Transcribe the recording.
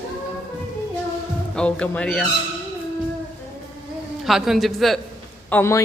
Olga Maria. Hakan Hoca bize Alman.